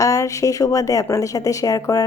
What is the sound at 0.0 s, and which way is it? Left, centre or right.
Speech, left.